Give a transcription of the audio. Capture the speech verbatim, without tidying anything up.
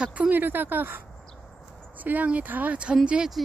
작품이로다가 신랑이 다 전지해 주.